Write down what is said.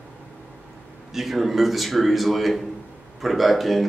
You can remove the screw easily, put it back in.